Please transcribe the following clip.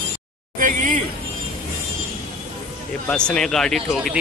ये बस ने गाड़ी ठोक दी।